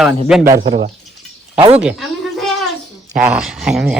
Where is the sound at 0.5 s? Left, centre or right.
Centre.